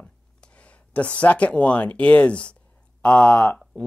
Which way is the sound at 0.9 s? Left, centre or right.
Centre.